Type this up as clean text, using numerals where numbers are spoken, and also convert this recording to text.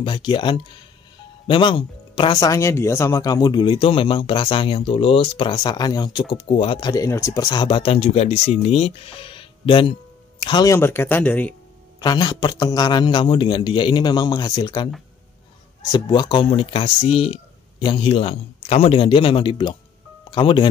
Kebahagiaan. Memang perasaannya dia sama kamu dulu itu memang perasaan yang tulus, perasaan yang cukup kuat, ada energi persahabatan juga di sini. Dan hal yang berkaitan dari ranah pertengkaran kamu dengan dia ini memang menghasilkan sebuah komunikasi yang hilang. Kamu dengan dia memang diblok. Kamu dengan